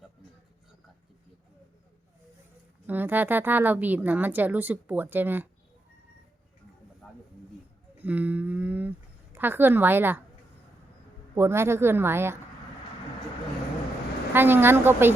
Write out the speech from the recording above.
เออถ้าเราบีบนะมันจะรู้สึกปวดใช่ไหม ถ้าเคลื่อนไหวล่ะ ปวดไหมถ้าเคลื่อนไหวอ่ะ ถ้าอย่างนั้นก็ไป